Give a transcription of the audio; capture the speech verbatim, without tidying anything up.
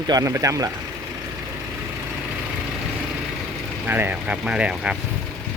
จอดนั่นประจำละ มาแล้วครับมาแล้วครับ